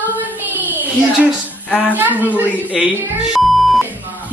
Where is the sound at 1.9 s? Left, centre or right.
Right.